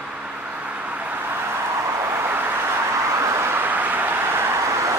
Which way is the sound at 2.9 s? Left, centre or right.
Right.